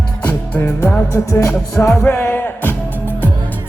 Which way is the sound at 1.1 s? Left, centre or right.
Left.